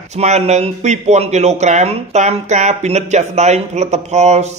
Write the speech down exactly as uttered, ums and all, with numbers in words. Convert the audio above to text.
ស្មើនឹងពីរពាន់គីឡូក្រាម។ តាមការពិនិត្យជាក់ស្ដែងផលិតផល